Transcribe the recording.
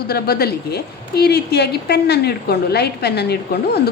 ಬದಲಿಗೆ ಈ ರೀತಿಯಾಗಿ ಪೆನ್ನನ್ನು ಹಿಡ್ಕೊಂಡು, ಲೈಟ್ ಪೆನ್ನನ್ನು ಹಿಡ್ಕೊಂಡು ಒಂದು.